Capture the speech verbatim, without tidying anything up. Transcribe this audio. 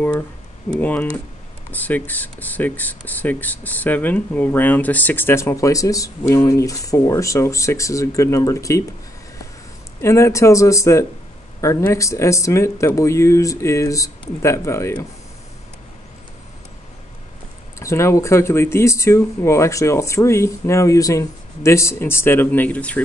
Four, one, six, six, six, seven. We'll round to six decimal places. We only need four, so six is a good number to keep. And that tells us that our next estimate that we'll use is that value. So now we'll calculate these two, well actually all three, now using this instead of negative three.